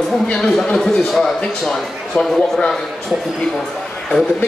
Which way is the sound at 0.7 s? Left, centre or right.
Centre.